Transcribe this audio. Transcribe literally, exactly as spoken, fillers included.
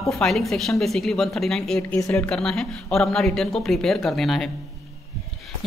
Filing section basically one thirty nine eight A select करना है और अपना रिटर्न को प्रिपेयर कर देना है।